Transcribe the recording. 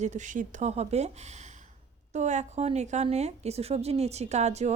যেহেতু সিদ্ধ হবে। তো এখন এখানে কিছু সবজি নিয়েছি, গাজর।